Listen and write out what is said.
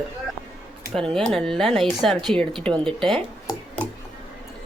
பாருங்கள், நல்லா நைஸாக அரைச்சி எடுத்துகிட்டு வந்துட்டேன்.